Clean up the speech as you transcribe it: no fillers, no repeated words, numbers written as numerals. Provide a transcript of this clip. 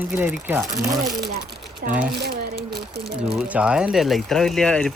അരിക്ക. അങ്ങനെയല്ല, ചായന്റെ വേറെയും ജ്യൂസിന്റെ. ചായന്റെ അല്ല, ഇത്ര വലിയ.